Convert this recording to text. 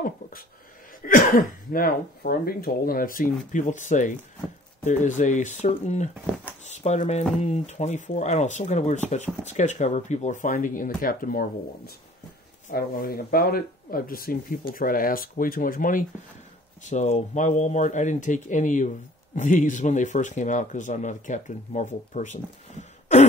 Comic books. Now, for I'm being told, and I've seen people say, there is a certain Spider-Man 24, I don't know, some kind of weird sketch cover people are finding in the Captain Marvel ones. I don't know anything about it. I've just seen people try to ask way too much money. So, my Walmart, I didn't take any of these when they first came out because I'm not a Captain Marvel person.